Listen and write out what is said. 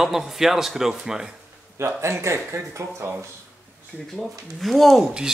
Had nog een verjaardagscadeau voor mij. Ja, en kijk die klok trouwens. Zie je die klok? Wow, die is